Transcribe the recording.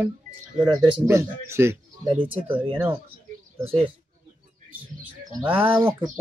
Al dólar 3.50. Sí. La leche todavía no. Entonces, supongamos que